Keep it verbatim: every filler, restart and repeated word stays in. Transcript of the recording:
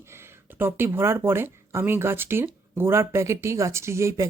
টবটি ভরার পরে আমি গাছটির গোড়ার প্যাকেটটি, গাছটি যেই।